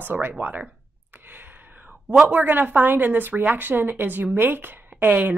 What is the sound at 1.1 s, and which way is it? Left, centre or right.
Gasp, right.